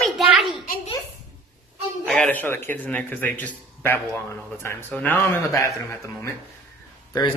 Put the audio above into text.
Daddy. And this. I gotta show the kids in there because they just babble on all the time. So now I'm in the bathroom at the moment. There is